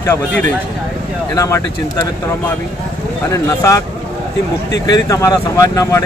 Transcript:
વધી રહી છે એના માટે ચિંતા વ્યક્ત કરવામાં આવી અને નશાથી મુક્તિ કઈ રીતે અમારા સમાજના મળે.